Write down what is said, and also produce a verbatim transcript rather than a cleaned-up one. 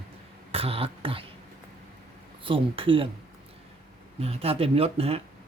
ขาไก่ ทรงเครื่อง นะถ้าเต็มยศนะฮะ